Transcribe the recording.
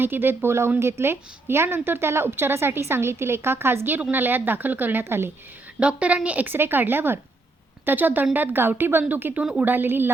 माहिती देत बोलावून घेतले. यानंतर त्याला उपचारासाठी सांगलीतील एका खासगी रुग्णालयात दाखल करण्यात आले. डॉक्टरांनी एक्सरे काढल्यावर त्याच्या दंडात गावठी बंदुकीतून उडालेली.